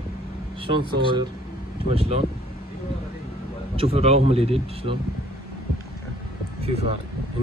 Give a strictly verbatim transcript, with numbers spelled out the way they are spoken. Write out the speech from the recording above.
شلون صاير؟ شوف شلون؟ شوف الراهم الجديد شلون؟ في فرق.